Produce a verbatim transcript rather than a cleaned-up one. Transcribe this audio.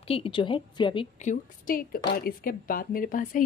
की जो है फेविक्विक स्टिक। और इसके बाद मेरे पास है।